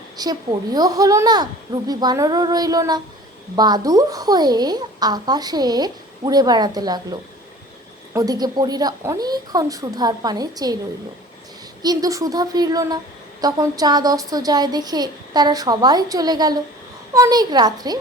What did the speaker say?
সে পরীও হলো না, রূপী বানরও রইল না, বাদুড় হয়ে আকাশে উড়ে বেড়াতে লাগলো। ওদিকে পরীরা অনেকক্ষণ সুধার পানে চেয়ে রইল, কিন্তু সুধা ফিরল না। তখন চাঁদ অস্ত যায় দেখে তারা সবাই চলে গেল। অনেক রাত্রে।